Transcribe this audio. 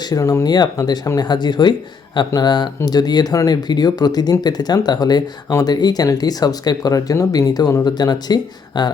শিরোনাম নিয়ে আপনাদের সামনে হাজির হই। আপনারা যদি এ ধরনের ভিডিও প্রতিদিন পেতে চান তাহলে আমাদের এই চ্যানেলটি সাবস্ক্রাইব করার জন্য বিনীত অনুরোধ জানাচ্ছি। আর